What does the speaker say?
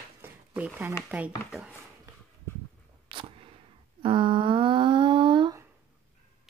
Wait, hanap tayo dito.